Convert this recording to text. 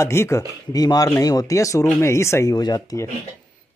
अधिक बीमार नहीं होती है, शुरू में ही सही हो जाती है।